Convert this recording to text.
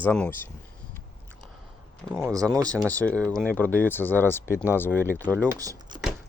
Занусі. Ну, Занусі вони продаються зараз під назвою Electrolux.